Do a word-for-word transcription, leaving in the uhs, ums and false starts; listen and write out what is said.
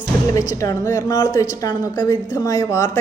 ഹോസ്പിറ്റലിൽ വെച്ചിട്ടാണെന്നോ എറണാകുളത്ത് വെച്ചിട്ടാണെന്നൊക്കെ വിവിധമായ വാർത്ത.